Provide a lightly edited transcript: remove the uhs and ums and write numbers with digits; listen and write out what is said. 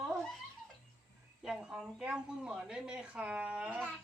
อยากหอมแก้มคุณหมอได้ไหมคะ ไม่ได้